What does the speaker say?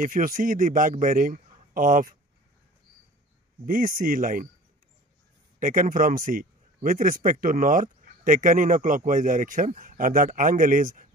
If you see the back bearing of BC line taken from C with respect to north, taken in a clockwise direction, and that angle is